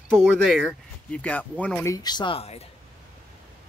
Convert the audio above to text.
Four there. You've got one on each side.